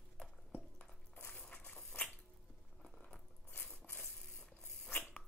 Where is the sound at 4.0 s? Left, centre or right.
Centre.